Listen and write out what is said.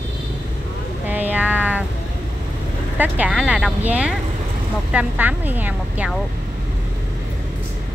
Thì tất cả là đồng giá 180.000 một chậu.